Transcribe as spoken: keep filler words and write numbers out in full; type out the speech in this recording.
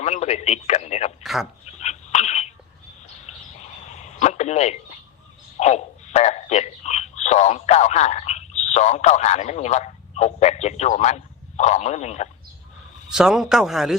มันไม่ได้ติดกันเลยครับ ครับ มันเป็นเลขหกแปดเจ็ดสองเก้าห้าสองเก้าห้าเนี่ยไม่มีวัดหกแปดเจ็ดอยู่ประมาณขอมือหนึ่งครับ สองเก้าห้าหรือ